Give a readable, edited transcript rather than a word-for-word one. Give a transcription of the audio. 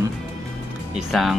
Isang